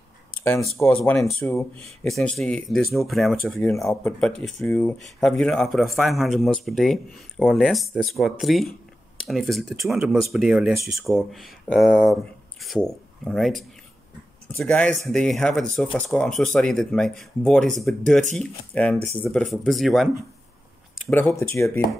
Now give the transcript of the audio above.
And scores 1 and 2, essentially there's no parameter for urine output, but if you have urine output of 500 mL per day or less, they score 3, and if it's 200 mL per day or less, you score 4. All right. So guys, there you have it, the SOFA score. I'm so sorry that my board is a bit dirty and this is a bit of a busy one, but I hope that you have been